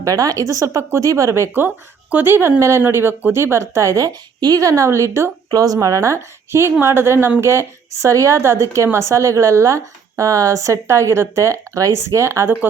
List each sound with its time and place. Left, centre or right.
0.0 s a woman's voice: right
4.4 s a woman's voice: right
5.5 s a woman's voice: right